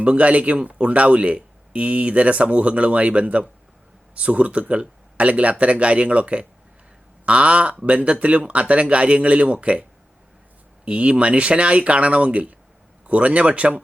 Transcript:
ചെമ്പുങ്കാലിക്കും ഉണ്ടാവില്ലേ ഈ ഇതര സമൂഹങ്ങളുമായി ബന്ധം, സുഹൃത്തുക്കൾ, അല്ലെങ്കിൽ അത്തരം കാര്യങ്ങളൊക്കെ? ആ ബന്ധത്തിലും അത്തരം കാര്യങ്ങളിലുമൊക്കെ ഈ മനുഷ്യനായി കാണണമെങ്കിൽ കുറഞ്ഞ പക്ഷം